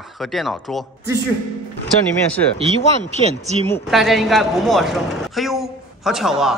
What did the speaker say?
和电脑桌。继续，这里面是1万片积木，大家应该不陌生。嘿呦，好巧啊！